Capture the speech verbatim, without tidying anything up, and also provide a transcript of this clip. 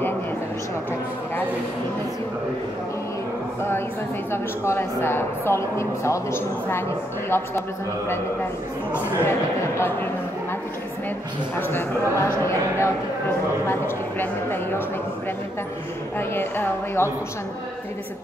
Je završilo četvrti razred i gimnaziju i izlaze iz ove škole sa solidnim, sa odličnim znanjem i opštoobrazovnih predmeta i stručnih predmeta, jer to je prirodno-matematički smer, a što je vrlo važno, jedan deo tih prirodno-matematičkih predmeta i još nekih predmeta je ovaj, odslušan trideset.